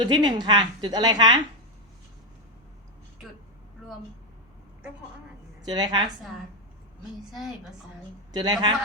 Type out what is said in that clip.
จุดที่หนึ่งค่ะ จุดอะไรคะ จุดรวม กระเพาะอาหาร จุดอะไรคะ ประสาท ไม่ใช่ประสาท จุดอะไรคะ